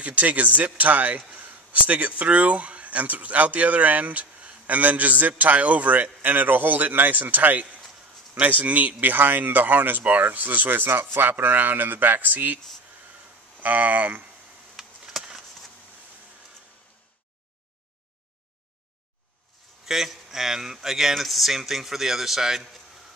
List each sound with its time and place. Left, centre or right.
0.0 s speech: right
13.6 s speech: right
14.8 s a sound: centre
19.9 s speech: centre